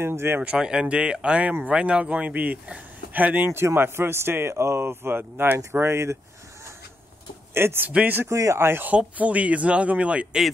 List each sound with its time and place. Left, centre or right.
0.0 s speech: right
0.4 s speech: centre
3.5 s speech: right
7.5 s speech: right
7.9 s speech: centre
8.4 s speech: right
8.8 s speech: right